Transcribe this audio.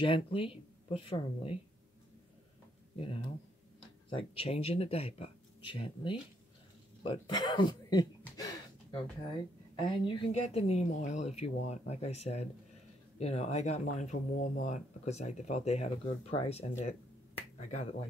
Gently but firmly, you know, it's like changing the diaper. Gently but firmly, okay? And you can get the neem oil if you want. Like I said, you know, I got mine from Walmart because I felt they had a good price, and that I got it like